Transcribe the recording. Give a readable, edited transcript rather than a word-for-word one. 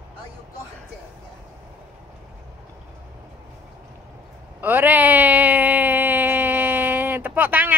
啊，要乾淨嘅。 Ore, tepuk tangan.